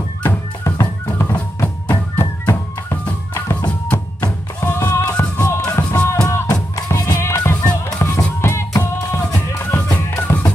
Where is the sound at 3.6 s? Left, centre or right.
Centre.